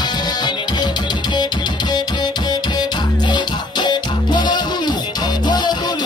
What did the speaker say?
Twende.